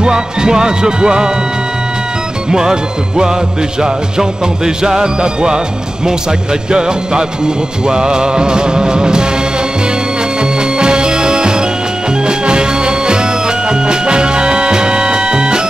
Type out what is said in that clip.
Moi je vois, moi je te vois déjà, j'entends déjà ta voix, mon sacré cœur bat pour toi.